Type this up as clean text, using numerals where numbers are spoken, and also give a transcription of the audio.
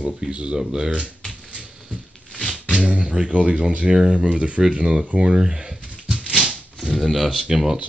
Little pieces up there. And break all these ones here, move the fridge into the corner, and then skim out